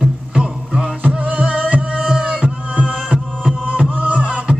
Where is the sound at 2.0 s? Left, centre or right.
Right.